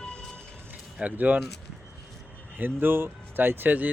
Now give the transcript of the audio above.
একজন হিন্দু চাইছে যে।